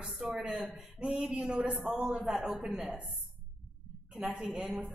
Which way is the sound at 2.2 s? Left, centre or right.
Centre.